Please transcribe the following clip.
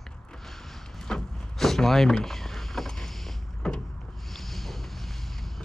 Slimy.